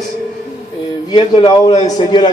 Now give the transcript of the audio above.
Viendo la obra del Señor.